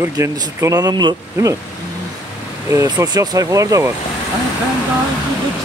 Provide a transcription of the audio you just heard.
Kendisi donanımlı, değil mi? Sosyal sayfalar da var. Ben daha önce.